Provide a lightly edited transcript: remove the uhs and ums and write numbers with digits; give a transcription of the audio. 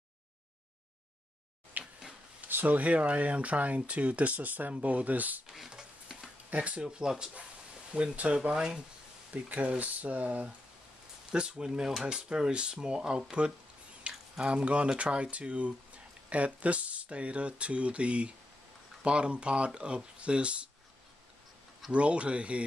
So here I am trying to disassemble this axial flux wind turbine because this windmill has very small output. I'm going to try to add this stator to the bottom part of this rotor here.